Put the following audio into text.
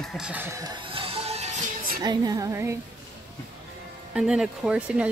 I know, right? And then of course, you know,